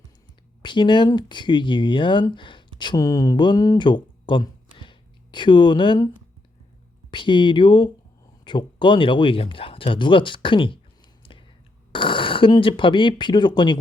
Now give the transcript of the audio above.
P는 Q이기 위한 충분 조건, Q는 필요 조건이라고 얘기합니다. 자, 누가 크니? 큰 집합이 필요 조건이고.